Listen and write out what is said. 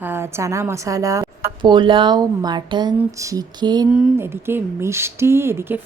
Chana masala, pulao, mutton, chicken, এদিকে মিষ্টি, এদিকে।